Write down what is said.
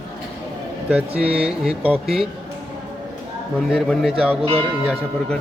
त्याची ही कॉफी मंदिर बनण्याच्या अगोदर ही अशा प्रकारची.